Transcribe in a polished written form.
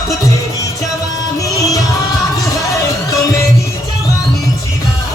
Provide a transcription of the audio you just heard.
तेरी जवानी आग है तो मेरी जवानी चिराग।